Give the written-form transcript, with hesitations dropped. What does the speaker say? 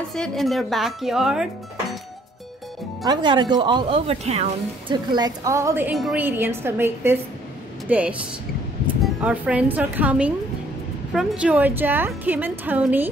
It in their backyard. I've got to go all over town to collect all the ingredients to make this dish. Our friends are coming from Georgia, Kim and Tony.